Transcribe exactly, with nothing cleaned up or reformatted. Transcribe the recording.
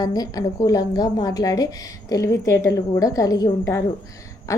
అనుకూలంగా మాట్లాడే తెలివితేటలు కూడా కలిగి ఉంటారు.